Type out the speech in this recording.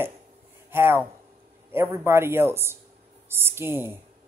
How everybody else skin.